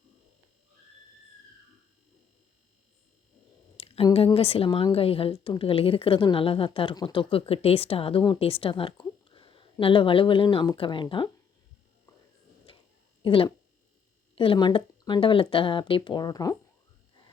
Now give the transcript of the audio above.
அங்கங்கே சில மாங்காய்கள் துண்டுகள் இருக்கிறதும் நல்லதாக தான் இருக்கும். தொக்குக்கு டேஸ்ட்டாக, அதுவும் டேஸ்ட்டாக தான் இருக்கும். நல்லா வலுவலுன்னு அமுக்க வேண்டாம். இதில் மண்டை வெல்லத்தை அப்படியே போடுறோம்.